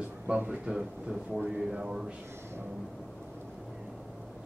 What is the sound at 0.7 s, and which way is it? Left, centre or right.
Speech, centre.